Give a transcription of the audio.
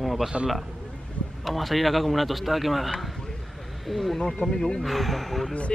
Vamos a pasarla. Vamos a salir acá como una tostada quemada. No, está medio húmedo el campo, boludo.